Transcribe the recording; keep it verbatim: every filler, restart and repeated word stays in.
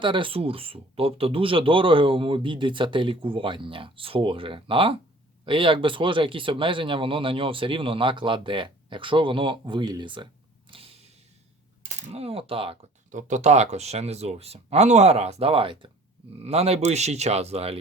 Ресурсу. Тобто дуже дорого йому обійдеться те лікування, схоже. Да? І якби схоже, якісь обмеження воно на нього все рівно накладе, якщо воно вилізе. Ну, отак от. Тобто також ще не зовсім. А ну гаразд, давайте. На найближчий час взагалі.